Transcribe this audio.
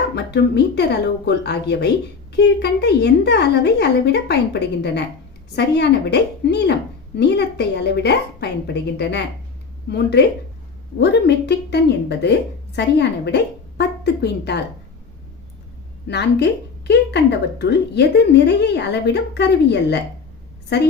மற்றும் மீட்டர் அளவுகோல் ஆகியவை கீழ்கண்ட எந்த அளவை அளவிட பயன்படுகின்றன? சரியான விடை நீளம். நீளத்தை அளவிட பயன்படுகின்றன. 3. ஒரு மெட்ரிக் டன் என்பது? சரியான விடை 10 குவிண்டால். 4. கீழ்கண்டவற்றுள் எது நிறையை அளவிடும் கருவி அல்ல?